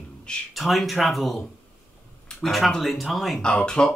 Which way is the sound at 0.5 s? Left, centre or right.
Centre.